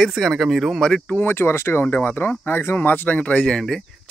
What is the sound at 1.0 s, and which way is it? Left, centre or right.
Speech, left.